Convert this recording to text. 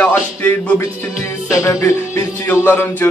Aşk değil bu bitkinliğin sebebi. Bil ki yıllar önce.